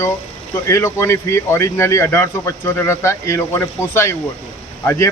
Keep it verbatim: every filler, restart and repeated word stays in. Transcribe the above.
તો એ લોકોની fee originally અઢારસો પચોતેર હતા, એ લોકોને પોસાય એવું હતું. આજે.